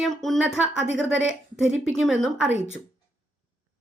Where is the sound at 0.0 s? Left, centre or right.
Centre.